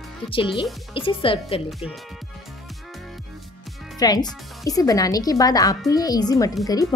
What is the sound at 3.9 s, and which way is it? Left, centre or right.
Speech, centre.